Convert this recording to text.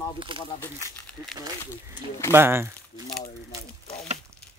មកវាប្រកាសថាវិញ បាទ មក។